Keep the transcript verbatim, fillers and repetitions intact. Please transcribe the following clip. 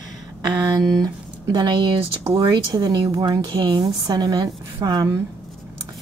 And then I used Glory to the Newborn King sentiment from